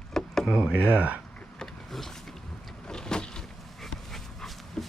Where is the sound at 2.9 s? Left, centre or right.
Centre.